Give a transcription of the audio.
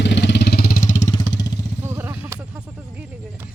पोरं हसत हसतच गेले गड्या.